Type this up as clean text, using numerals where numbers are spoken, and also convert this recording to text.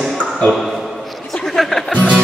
Oh.